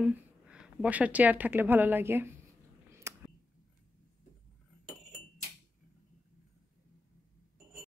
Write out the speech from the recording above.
বসার চেয়ার থাকলে ভালো লাগে।